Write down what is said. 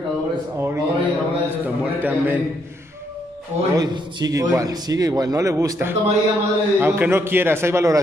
Ahora y en la hora de nuestra muerte. Amén. Hoy sigue igual, no le gusta. Santa María, Madre de Dios. Aunque no quieras, hay valoración.